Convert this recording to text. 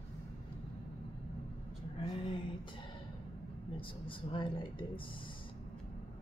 Alright, let's also highlight this.